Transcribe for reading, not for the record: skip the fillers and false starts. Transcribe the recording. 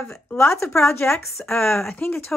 Lots of projects. I think a total